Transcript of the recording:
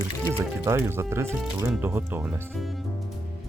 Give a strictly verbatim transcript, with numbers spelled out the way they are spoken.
Огірки закидаю за тридцять хвилин до готовності.